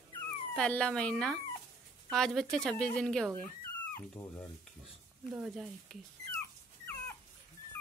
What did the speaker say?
पहला महीना, आज बच्चे 26 दिन के हो गए। 2021। 2021।